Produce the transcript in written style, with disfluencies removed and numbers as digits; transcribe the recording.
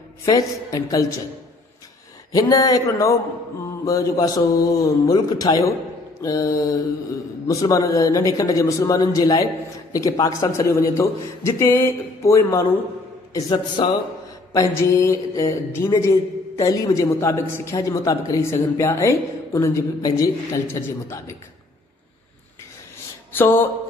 Faith and culture. هن هڪڙو نئون جيڪو آهي سو ملڪ ٺاهيو مسلمان، ننڍي کنڊ جي مسلمانن جي لاءِ، جيڪي پاڪستان سڏيو وڃي ٿو، جتي پوءِ ماڻهو عزت سان پنهنجي دين جي تعليم جي مطابق، سکيا جي مطابق رهي سگهن پيا ۽ انهن جي پنهنجي ڪلچر جي مطابق. سو.